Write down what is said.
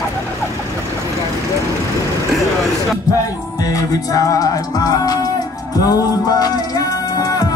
Pain every time I close my eyes.